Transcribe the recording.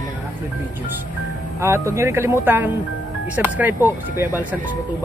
Mga upload videos. At huwag niyo rin kalimutan i-subscribe po si Kuya Val Santos Matubang.